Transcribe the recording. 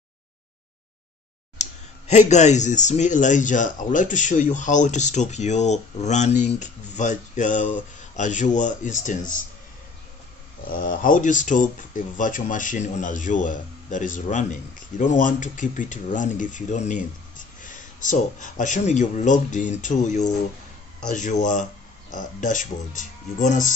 Hey guys, it's me Elijah. I would like to show you how to stop your running Azure instance. How do you stop a virtual machine on Azure that is running? You don't want to keep it running if you don't need it. So, assuming you've logged into your Azure dashboard, you're gonna